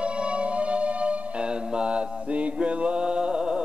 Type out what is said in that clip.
And my secret love.